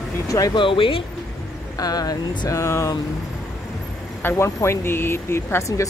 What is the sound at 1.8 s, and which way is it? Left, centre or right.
Speech, left.